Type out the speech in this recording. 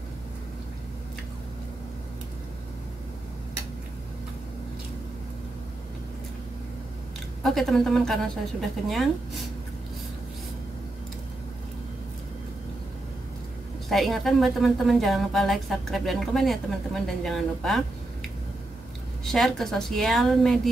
Oke teman-teman, karena saya sudah kenyang, saya ingatkan buat teman-teman jangan lupa like, subscribe, dan komen ya teman-teman. Dan jangan lupa share ke sosial media.